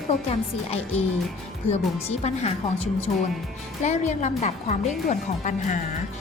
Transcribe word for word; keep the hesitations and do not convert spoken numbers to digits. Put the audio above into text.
โปรแกรม ซี ไอ เอ เพื่อบ่งชี้ปัญหาของชุมชน และเรียงลำดับความเร่งด่วนของปัญหา